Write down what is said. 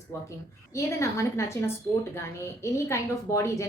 Walking, ఏదైనా మనకు నచ్చిన స్పోర్ట్ కానీ, any kind of body.